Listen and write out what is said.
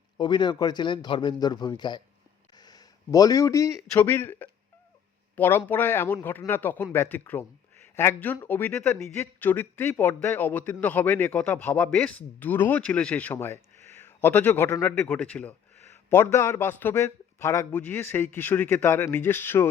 অভিনয় করেছিলেন ধর্মেন্দ্রর ভূমিকায়। বলিউডি ছবির পরম্পরায় এমন ঘটনা তখন ব্যতিক্রম। একজন অভিনেতা নিজের চরিত্রেই পর্দায় অবতীর্ণ হবেন একথা ভাবা বেশ দুরূহ ছিল সেই সময়, অথচ ঘটনাটি ঘটেছিল। পর্দা আর বাস্তবের ফারাক বুঝিয়ে সেই কিশোরীকে তার নিজস্ব।